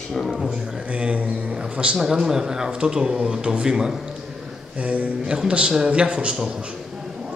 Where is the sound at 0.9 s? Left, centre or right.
Right.